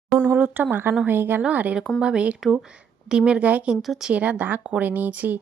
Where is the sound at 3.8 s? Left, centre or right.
Centre.